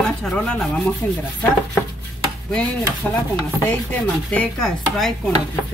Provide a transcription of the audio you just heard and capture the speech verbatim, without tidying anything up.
La charola la vamos a engrasar. Pueden engrasarla con aceite, manteca, spray, con lo que ustedes.